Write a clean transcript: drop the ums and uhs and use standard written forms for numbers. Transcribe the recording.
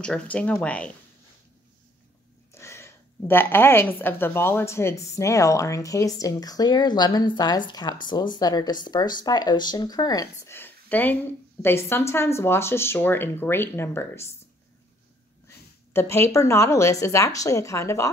Drifting away. The eggs of the volitid snail are encased in clear lemon-sized capsules that are dispersed by ocean currents. Then they sometimes wash ashore in great numbers. The paper nautilus is actually a kind of